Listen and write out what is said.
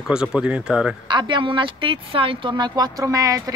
Cosa può diventare? Abbiamo un'altezza intorno ai 4 metri.